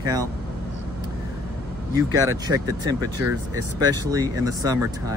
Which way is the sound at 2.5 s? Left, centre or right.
Centre.